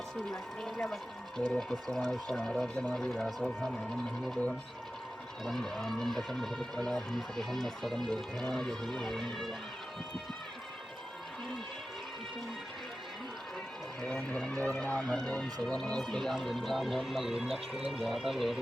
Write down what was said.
పూర్వపుష్పమాయుష్యమారోగ్యమాది దాసోభమానం మహీయతే. ఫలం ధాన్యం పశుం బహుపుత్రలాభం సతి సంవత్సరం దీర్ఘమాయుః. ఓం హిరణ్యవర్ణాం హరిణీం సువర్ణశ్రియాం ఇంద్రాం హిరణ్మయీం లక్ష్మీం జాతవేదో.